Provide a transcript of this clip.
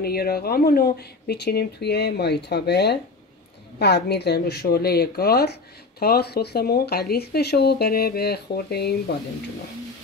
یراقامون رو میچینیم توی مایتابه، بعد می‌ذاریم رو شعله گاز تا سسمون غلیظ بشه و بره به خورد این بادمجون.